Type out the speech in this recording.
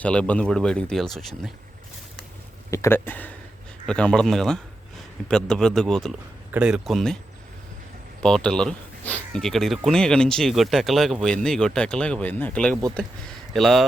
చాలా ఇబ్బంది పడి బయటికి తీయాల్సి వచ్చింది. ఇక్కడ కనబడుతుంది కదా ఈ పెద్ద పెద్ద గోతులు, ఇక్కడ ఇరుక్కుంది పవర్ టిల్లరు. ఇంక ఇక్కడ ఇరుక్కుని ఇక్కడ నుంచి ఈ గొట్టు ఎక్కలేకపోయింది, ఎక్కలేకపోతే ఇలా.